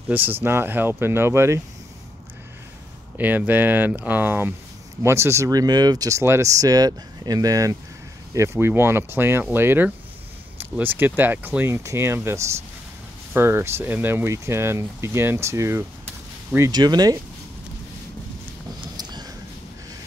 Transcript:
This is not helping nobody. And then once this is removed, just let it sit. And then if we want to plant later, let's get that clean canvas first, and then we can begin to rejuvenate.